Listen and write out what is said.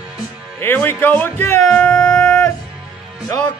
Here we go again! The